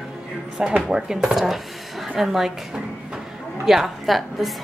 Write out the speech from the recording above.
Because I have work and stuff, and like, yeah, that this